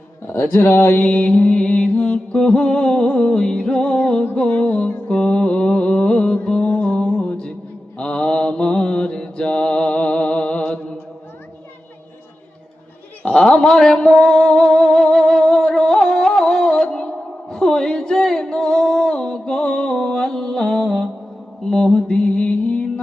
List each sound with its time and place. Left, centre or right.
0.5 s a sound: left
1.0 s music: left
4.4 s mantra: left
13.3 s speech: centre
14.1 s music: centre
21.7 s mantra: centre
22.0 s music: left